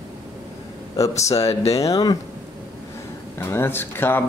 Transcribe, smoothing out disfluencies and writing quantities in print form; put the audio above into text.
Upside down. And that's cob.